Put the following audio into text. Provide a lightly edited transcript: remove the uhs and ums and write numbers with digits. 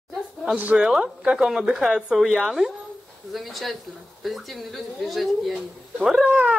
Анжела, как вам отдыхается у Яны? Замечательно. Позитивные люди, приезжайте к Яне. Ура!